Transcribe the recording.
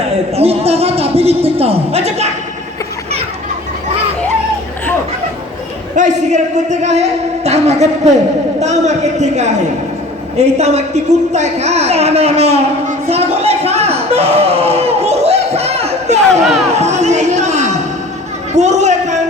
মিথ্যা কথা, বিড়ির থেকে। আচ্ছা, থাক। এই সিগারেট কই থেকে আহে? তামাকের তে। তামাকের থেকে আহে। এই তামাক কি কুত্তায় খায়? না, না, না। ছাগলে খায়? গরুয়ে খায়? না। গরুয়ে খায়।